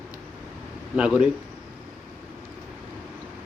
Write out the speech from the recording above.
নাগরিক।